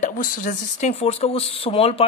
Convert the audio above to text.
उस resisting force का उस स्मॉल।